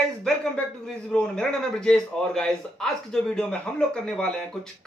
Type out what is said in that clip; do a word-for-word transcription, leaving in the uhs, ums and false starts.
Welcome back to Crazy Bro. मेरा नाम है ब्रजेश और गाइस आज की जो वीडियो में हम लोग करने वाले हैं कुछ।